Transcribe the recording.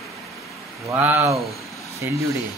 Wow, salute.